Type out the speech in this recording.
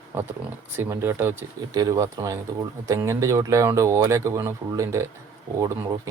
Bathroom cement കട്ട വെച്ച് കെട്ടിയൊരു ബാത്റൂമായിരുന്നു. ഇത് ഫുൾ തെങ്ങിന്റെ ചുവട്ടിലായതുകൊണ്ട് ഓലയൊക്കെ വീണ് ഫുള്ളിന്റെ ഓടും റൂഫിങ്.